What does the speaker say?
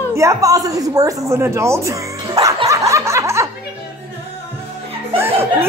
Yeah, Paul says he's worse as an adult.